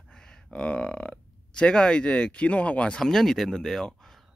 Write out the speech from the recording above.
제가 이제 귀농하고 한 3년이 됐는데요.